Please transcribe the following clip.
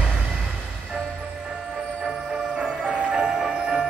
(no speech)